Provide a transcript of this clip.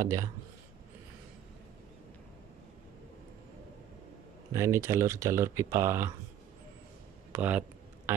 Ya. Nah, ini jalur-jalur pipa buat.